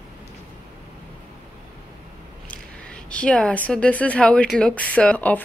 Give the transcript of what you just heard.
Yeah, so this is how it looks off.